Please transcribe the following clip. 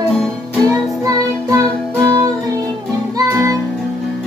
Feels like I'm falling and I.